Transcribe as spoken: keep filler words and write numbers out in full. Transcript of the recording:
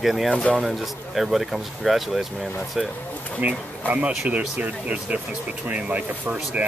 Get in the end zone and just everybody comes and congratulates me, and that's it. I mean, I'm not sure there's there, there's a difference between like a first down.